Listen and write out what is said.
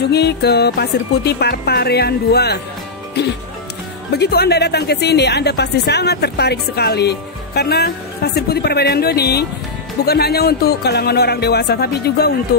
Kunjungi ke Pasir Putih Parparean 2. Begitu Anda datang ke sini, Anda pasti sangat tertarik sekali karena Pasir Putih Parparean 2 ini bukan hanya untuk kalangan orang dewasa, tapi juga untuk